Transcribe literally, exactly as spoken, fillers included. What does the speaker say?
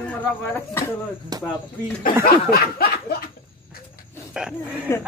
Merokok babi.